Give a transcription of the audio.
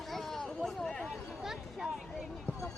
Как сейчас?